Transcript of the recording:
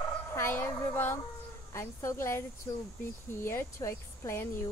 Hi everyone, I'm so glad to be here to explain you